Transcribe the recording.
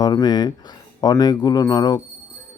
ধর্মে অনেকগুলো নরক।